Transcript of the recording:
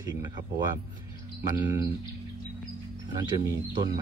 ทิ้งนะครับ เพราะว่า มันจะมีต้น